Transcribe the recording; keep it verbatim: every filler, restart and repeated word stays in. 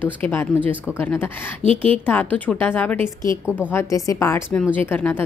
तो उसके बाद मुझे उसको करना था। ये केक था तो छोटा सा, बट इस केक को बहुत ऐसे पार्ट्स में मुझे करना था।